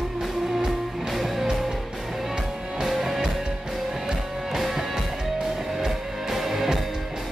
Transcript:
(no speech)